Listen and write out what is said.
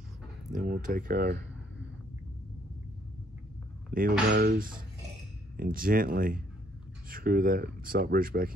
Then we'll take our needle nose and gently screw that salt bridge back.